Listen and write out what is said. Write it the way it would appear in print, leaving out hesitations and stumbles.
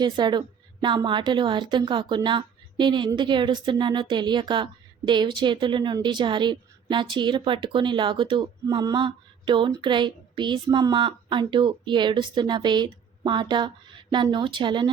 చేశాడు. నా మాటలు అర్థం కాకున్నా నేను ఎందుకు ఏడుస్తున్నానో తెలియక దేవ్ చేతుల నుండి జారి నా చీర పట్టుకొని లాగుతూ, మమ్మ don't cry please మమ్మ అంటూ ఏడుస్తున్న వేద్ మాట నన్ను చలనం.